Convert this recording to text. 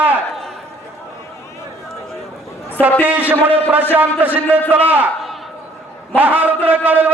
सतीश मुळे, प्रशांत शिंदे, चला. महारुद्र.